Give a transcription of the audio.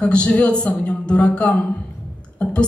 Как живется в нем дуракам. Отпусти.